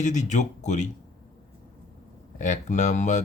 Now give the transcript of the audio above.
যদি যোগ করি, 1 নাম্বার।